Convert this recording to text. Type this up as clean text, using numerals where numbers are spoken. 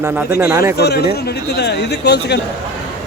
ನಾನು ಅದನ್ನು ನಾನೇ ಕೊಡ್ತೀನಿ. ನಡೀತದೆ, ಇದಕ್ಕೆ ಹೋಲ್ಸ್ಕೊಂಡು.